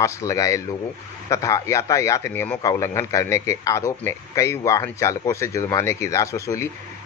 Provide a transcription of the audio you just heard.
Mask लगाए लोगों तथा यातायात नियमों का उल्लंघन करने के आरोप में कई वाहन चालकों से जुर्माने की राशि वसूली।